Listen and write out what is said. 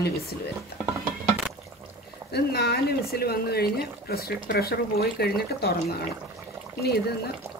Whistle വരുത്താം. ഇത് 4 whistle വന്നു കഴിഞ്ഞ് പ്രഷർ പോയി കഴിഞ്ഞിട്ട് തുറന്നതാണ്. ഇനി ഇതൊന്ന്